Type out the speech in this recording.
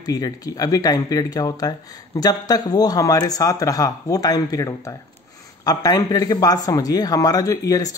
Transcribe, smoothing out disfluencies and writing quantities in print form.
Period की। अभी time period क्या होता है? जब तक वो हमारे साथ रहा वो टाइम पीरियड होता है। अब टाइम पीरियड के बाद समझिए, हमारा जो ईयर।